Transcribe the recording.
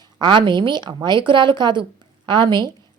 ఆమేమీ అమాయకురాలు కాదు. ఆమె